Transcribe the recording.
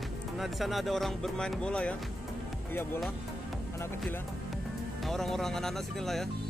Nah, di sana ada orang bermain bola ya. Iya, bola anak kecil ya. Nah, orang-orang anak-anak sini lah ya.